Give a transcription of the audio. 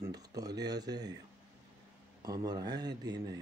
نضغطو عليها حتى هي، أمر عادي هنايا.